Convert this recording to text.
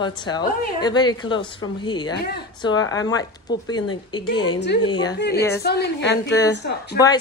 Hotel. Oh, yeah. Very close from here. Yeah. So I might pop in again here. Yeah, do pop in. Yes. It's fun in here. And buy